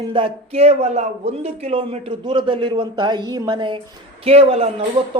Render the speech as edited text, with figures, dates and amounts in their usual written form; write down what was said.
ಕೇವಲ 1 ಕಿಲೋಮೀಟರ್ ದೂರದಲ್ಲಿರುವಂತಹ ಈ ಮನೆ ಕೇವಲ 49.